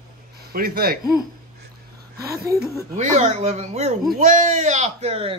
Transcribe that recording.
What do you think? I think we aren't living, we're way out there.